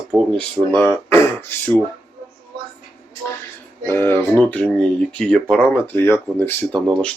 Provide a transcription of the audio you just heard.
Повністю на всю внутрішні, які є параметри, як вони всі там налаштовані.